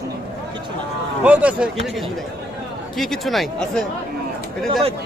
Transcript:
হোক আছে, কিছু কিছু নাই। কি কিছু নাই? আছে। এটা দেখ।